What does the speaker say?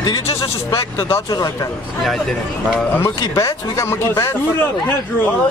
Did you just disrespect the Dodgers like that? Yeah, I didn't. Mookie Betts? We got Mookie Betts. Pedro.